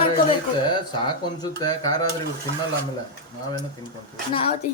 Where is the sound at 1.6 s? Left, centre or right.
Centre.